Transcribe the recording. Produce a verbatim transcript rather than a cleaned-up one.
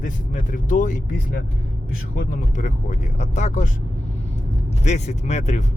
десять метрів до і після пішохідному переході, а також десять метрів.